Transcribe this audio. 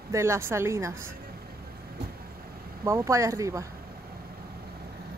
De las Salinas. Vamos para allá arriba.